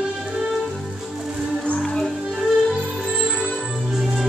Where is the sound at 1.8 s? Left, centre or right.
Centre.